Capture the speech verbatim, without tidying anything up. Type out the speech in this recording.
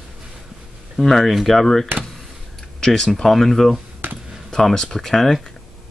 Marian Gaborik, Jason Pominville, Tomas Plekanec.